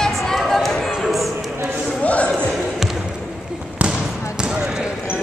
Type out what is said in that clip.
It's not about the knees.